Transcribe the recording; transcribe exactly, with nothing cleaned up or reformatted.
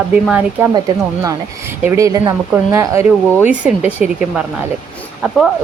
അഭിമാനിക്കാൻ പറ്റുന്ന ഒന്നാണ്. എവിടെയെങ്കിലും നമുക്കൊന്ന് ഒരു വോയിസ് ഉണ്ട് ശരിക്കും പറഞ്ഞാൽ. അപ്പോൾ.